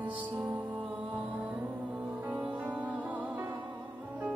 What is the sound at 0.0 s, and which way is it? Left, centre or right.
Music, right.